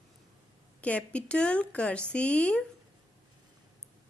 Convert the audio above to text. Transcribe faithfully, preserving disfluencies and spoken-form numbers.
Capital, cursive.